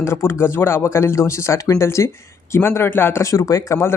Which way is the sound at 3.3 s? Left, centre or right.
Left.